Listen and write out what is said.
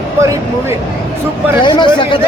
Super hit movie, super.